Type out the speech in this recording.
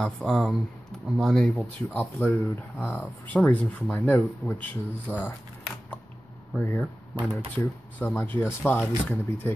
I'm unable to upload for some reason for my Note, which is right here, my Note 2. So my GS5 is going to be